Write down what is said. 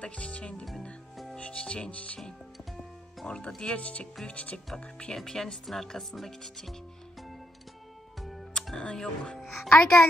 Çiçeğin dibine. Şu çiçeğin. Orada diğer çiçek, büyük çiçek bak. Piyanistin arkasındaki çiçek. Ha, yok. Arkadaşlar.